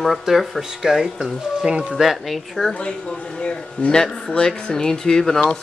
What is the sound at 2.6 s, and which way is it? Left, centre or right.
Speech, centre.